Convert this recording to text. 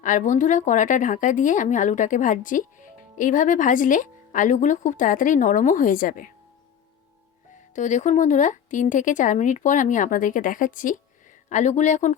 আর বন্ধুরা, কড়াটা ঢাকা দিয়ে আমি আলুটাকে ভাজছি। এইভাবে ভাজলে আলুগুলো খুব তাড়াতাড়ি নরমও হয়ে যাবে। তো দেখুন বন্ধুরা, 3 থেকে 4 মিনিট পর আমি আপনাদেরকে দেখাচ্ছি আলুগুলো এখন।